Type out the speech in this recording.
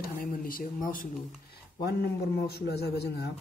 थानाय मोननैसो मावसुलु। 1 नम्बर मावसुलुआ जाबाय जोंहा।